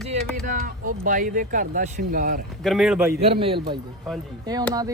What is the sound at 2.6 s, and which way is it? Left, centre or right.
Speech, centre.